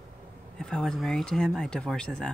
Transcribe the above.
If I was married to him, I'd divorce his ass.